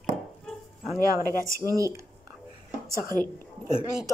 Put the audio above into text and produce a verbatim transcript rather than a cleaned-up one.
Andiamo ragazzi, quindi un sacco di vita.